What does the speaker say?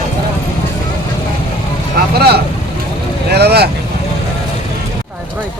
పాపరా.